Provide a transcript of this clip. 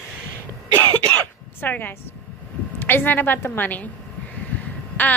Sorry, guys. It's not about the money.